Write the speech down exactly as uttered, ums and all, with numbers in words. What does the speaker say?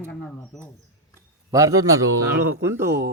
भारतोच ना तो. काळो कोणतो?